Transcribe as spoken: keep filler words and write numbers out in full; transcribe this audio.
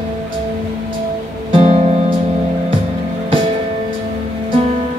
(no speech)